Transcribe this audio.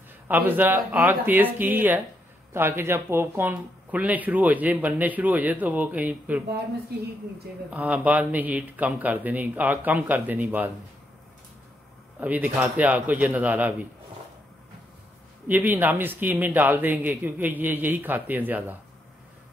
अब ज़रा आग तेज़ की है ताकि जब पॉपकॉर्न खुलने शुरू हो जाए, बनने शुरू हो जाए, तो वो कहीं फिर बाद में इसकी हीट नीचे कर। हाँ, बाद में हीट कम कर देनी, आग कम कर देनी बाद में। अभी दिखाते हैं आपको ये नज़ारा भी। ये भी इनामी स्कीम में डाल देंगे क्योंकि ये यही खाते हैं ज़्यादा।